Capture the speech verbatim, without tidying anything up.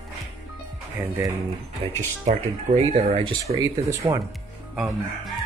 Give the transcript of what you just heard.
And then I just started creating, or I just created this one. Um,